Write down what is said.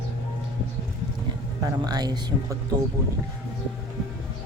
Yan, para maayos yung pagtubo nila.